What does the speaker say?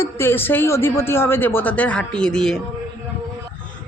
সেই অধিপতি হবে দেবতাদের হাঁটিয়ে দিয়ে।